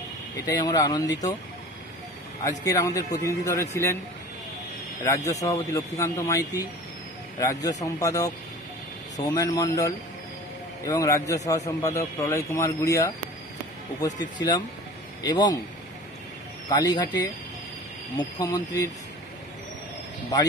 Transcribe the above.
এটাই আমরা আনন্দিত। আজকের আমাদের প্রতিনিধি দলে ছিলেন রাজ্য সভাপতি লক্ষ্মীকান্ত মাইতি, রাজ্য সম্পাদক সৌমেন মণ্ডল এবং রাজ্য সহ সম্পাদক প্রলয় কুমার গুড়িয়া উপস্থিত ছিলাম এবং কালীঘাটে মুখ্যমন্ত্রীর বাড়ি।